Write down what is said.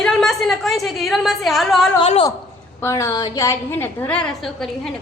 હિરલ માસીને કહી છે કે હિરલ માસી, હાલો હાલો હાલો. પણ જો આજ હે ને ધરારા છોકરીઓ હે ને.